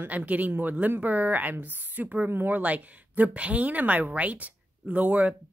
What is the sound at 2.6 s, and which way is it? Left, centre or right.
A woman's voice, right.